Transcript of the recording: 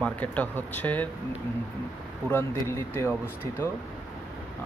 মার্কেটটা হচ্ছে পুরান দিল্লিতে অবস্থিত।